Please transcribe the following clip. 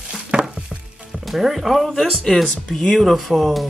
Oh, this is beautiful.